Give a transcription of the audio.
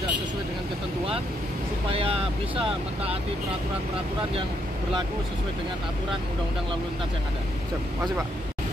Sesuai dengan ketentuan supaya bisa mentaati peraturan-peraturan yang berlaku sesuai dengan aturan undang-undang lalu lintas yang ada. Siap, makasih Pak.